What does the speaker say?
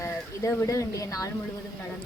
இதை விட இன்றைய நாள் முழுவதும் நடந்த